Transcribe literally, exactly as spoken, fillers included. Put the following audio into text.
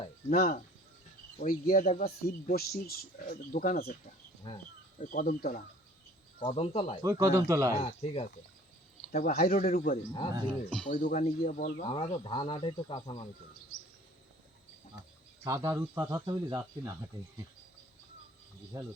না, ওই গিয়ে দেখবা শিব বস্যির দোকান আছে একটা। হ্যাঁ। ওই কদমতলা। কদমতলায়? ওই কদমতলায়। হ্যাঁ, ঠিক আছে। তারপর হাই রোডের উপরে। হ্যাঁ, চিনি। ওই দোকানে গিয়ে বলবা। আমরা তো ধান আটেই তো কাঁচামাল কিনি। সাদার উৎপাত হচ্ছে বলে যাচ্ছি না হাটে, বিশাল।